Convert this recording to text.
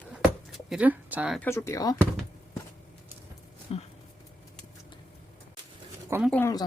얘를 잘 펴줄게요. 검은콩을 우선.